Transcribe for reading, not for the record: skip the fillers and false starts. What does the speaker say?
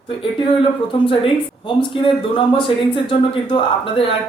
তো এটি রইল প্রথম সেটিংস। হোম স্ক্রিনের 2 নম্বর সেটিংসের জন্য কিন্তু আপনাদের আর